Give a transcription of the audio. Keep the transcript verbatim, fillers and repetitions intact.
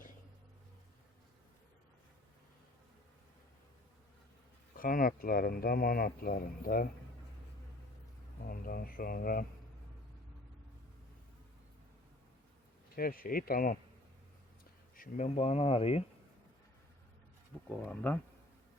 Kanatlarında, manatlarında, ondan sonra her şeyi tamam. Şimdi ben bu ana arıyı bu kovandan.